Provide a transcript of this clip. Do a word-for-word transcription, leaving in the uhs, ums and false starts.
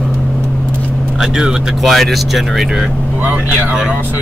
I do it with the quietest generator. Well, I would, yeah, I would also.